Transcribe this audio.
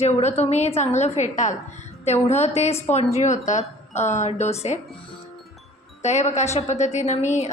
जेवढं तुम्ही चांगलं फेटाल तेवढं ते स्पॉन्जी होतात डोसे. तर हे बघा, अशा पद्धतीनं मी.